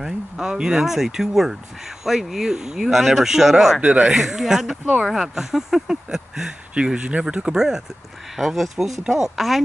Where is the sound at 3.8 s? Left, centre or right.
Right.